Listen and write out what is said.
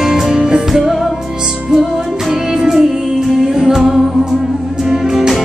The thoughts won't leave me alone.